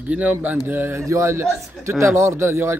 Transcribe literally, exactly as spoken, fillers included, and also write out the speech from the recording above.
قلنا من بعد ديال tout à l'ordre ديال.